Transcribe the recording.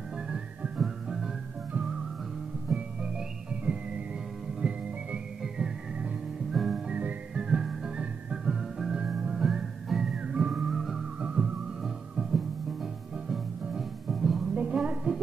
Dans les quartiers.